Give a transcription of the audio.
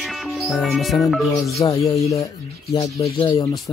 مثلاً 12 یا ایله 1 بجه یا مثلاً.